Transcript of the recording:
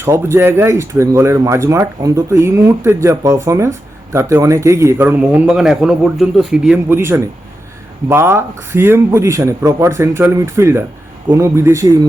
সব জায়গায় ইস্টবেঙ্গলের মাঝমাঠ অন্তত এই মুহূর্তের যা পারফরমেন্স তাতে অনেক এগিয়ে, কারণ মোহনবাগান এখনও পর্যন্ত সিডিএম পজিশনে বা সিএম পজিশনে proper central midfielder কোনো বিদেশি এই